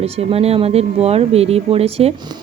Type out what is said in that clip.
মানে আমাদের বর বেরিয়ে পড়েছে।